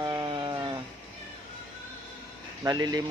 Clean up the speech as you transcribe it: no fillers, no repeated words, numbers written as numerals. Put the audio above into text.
Nalilim.